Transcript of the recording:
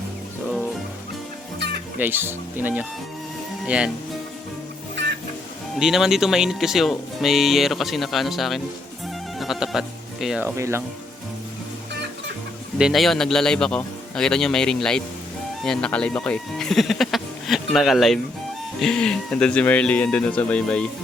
So, guys, tingnan nyo. Ayan. Hindi naman dito mainit kasi oh, may yero kasi nakaano sa akin. Nakatapat. Kaya okay lang. Then ayun, nagla-live ako. Nakita nyo may ring light. Ayan, naka-live ako eh. Naka-live. Andun si Merly, andun sa bye-bye.